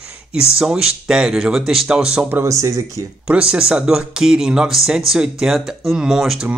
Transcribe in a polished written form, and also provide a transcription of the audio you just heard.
E som estéreo, já vou testar o som para vocês aqui. Processador Kirin 980, um monstro.